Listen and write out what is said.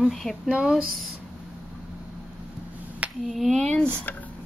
Hypnos. And